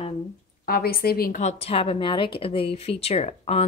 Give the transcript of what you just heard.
Obviously being called Tabomatic, the feature on